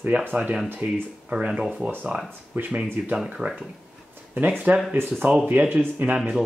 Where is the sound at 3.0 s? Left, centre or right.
Right.